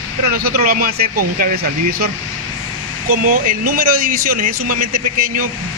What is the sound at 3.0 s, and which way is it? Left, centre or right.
Speech, right.